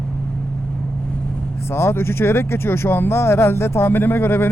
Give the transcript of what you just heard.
Saat 3'ü çeyrek geçiyor şu anda. Herhalde tahminime göre benim